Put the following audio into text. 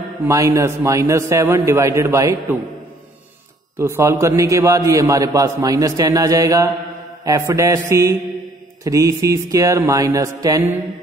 Minus minus 7 divided by 2। तो solve करने के बाद ये हमारे पास -10 आ जाएगा। F dash c 3c square minus 10।